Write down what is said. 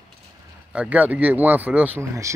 I got to get one for this one. And she